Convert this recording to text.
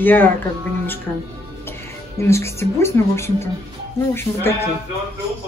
Я как бы немножко стебусь, но, в общем-то, ну, в общем, вот такие.